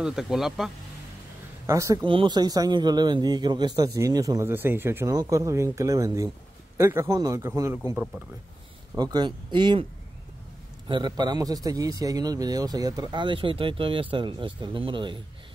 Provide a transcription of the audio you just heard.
De Tecolapa. Hace como unos 6 años yo le vendí, creo que estas Genius son las de 18, no me acuerdo bien qué le vendí. El cajón no, el cajón no lo compro aparte. Ok, y le reparamos este Yeezy, hay unos videos ahí atrás. Ah, de hecho ahí trae todavía hasta el número de.